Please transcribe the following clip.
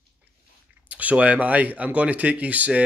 So I'm going to take these.